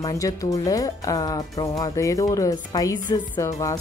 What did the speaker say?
மஞ்சத்தூள், அப்புறம் அது ஏதோ ஒரு ஸ்பைசஸ்.